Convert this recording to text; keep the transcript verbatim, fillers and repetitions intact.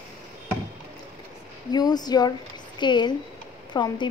Use your scale from the